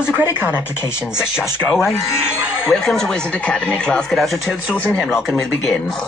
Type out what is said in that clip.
The credit card applications. Just go away. Welcome to Wizard Academy, class. Get out your toadstools and hemlock and we'll begin.